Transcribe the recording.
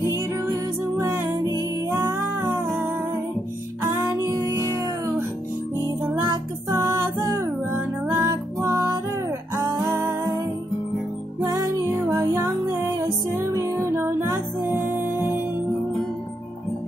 Peter losing Wendy, I knew you, leaving like a father, running like water. When you are young, they assume you know nothing.